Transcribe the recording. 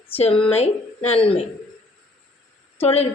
செம்மை, நன்மை. தொழில்.